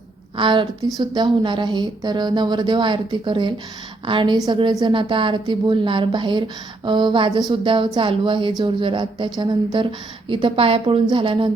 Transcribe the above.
आरतीसुद्धा होणार आहे. तर नवरदेव आरती करेल आणि सगळेजण आता आरती बोलणार. बाहेर वाजासुद्धा चालू आहे जोरजोरात. त्याच्यानंतर इथं पाया पडून झाल्यानंतर.